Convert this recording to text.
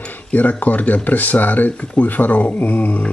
i raccordi a pressare, di cui farò un